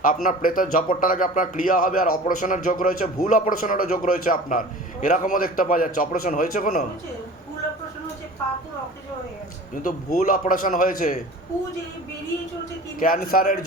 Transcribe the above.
আপনার প্রেতের ঝপটটা লাগে আপনার ক্রিয়া হবে। আর অপারেশনের যোগ রয়েছে, ভুল অপারেশনেরও যোগ রয়েছে আপনার, এরকমও দেখতে পাওয়া যাচ্ছে। অপারেশন হয়েছে কোনো? হয়েছে, ভুল অপারেশন হয়েছে, পা পুরো অকেজো হয়ে গেছে। কিন্তু ভুল অপারেশন হয়েছে, পুজ এই বেরিয়ে চলছে 3 ক্যান্সারের।